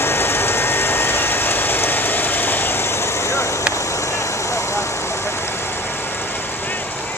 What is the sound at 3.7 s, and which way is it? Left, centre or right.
Vehicle, left.